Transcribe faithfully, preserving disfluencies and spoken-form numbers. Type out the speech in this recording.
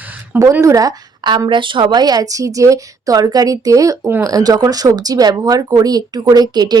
বন্ধুরা, আমরা সবাই আছি যে তরকারিতে যখন সবজি ব্যবহার করি একটু করে কেটে।